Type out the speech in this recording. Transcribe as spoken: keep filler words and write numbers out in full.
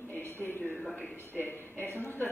しているわけでして、その人た